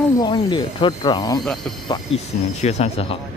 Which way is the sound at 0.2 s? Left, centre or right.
Centre.